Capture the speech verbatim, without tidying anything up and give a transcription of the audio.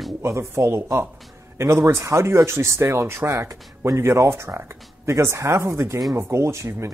Other follow up. In other words, how do you actually stay on track when you get off track? Because half of the game of goal achievement